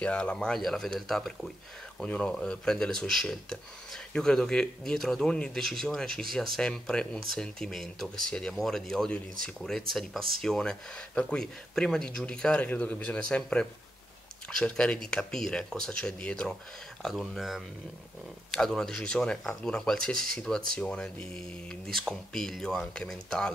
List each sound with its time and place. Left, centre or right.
0.0 s speech: centre
2.0 s speech: centre
17.3 s speech: centre